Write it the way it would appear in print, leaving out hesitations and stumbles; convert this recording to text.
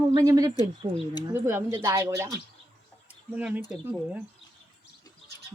มันยังไม่ได้เป็นปุ๋ยนะ หรือเผื่อมันจะตายก็ได้ มันยังไม่เป็นปุ๋ยนะ